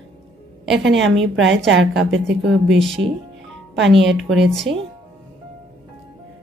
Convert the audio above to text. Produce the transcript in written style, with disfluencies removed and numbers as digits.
এখানে আমি প্রায় 4 কাপের থেকেও বেশি পানি অ্যাড করেছি।